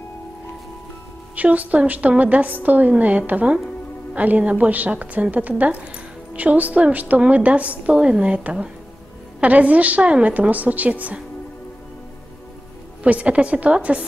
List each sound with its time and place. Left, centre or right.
1.3 s a woman's voice: right
13.0 s a woman's voice: right